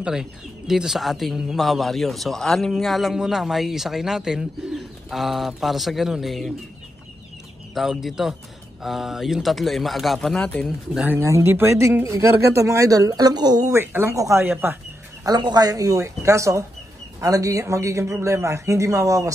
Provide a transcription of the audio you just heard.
Dito sa ating mga warrior. So anim nga lang muna may isakay natin para sa ganun eh, tawag dito, yung tatlo eh maagapan natin dahil nga hindi pwedeng ikarga to, mga idol. Alam ko uuwi, alam ko kaya pa, alam ko kayang iuwi. Kaso ang magiging problema, hindi mawawas.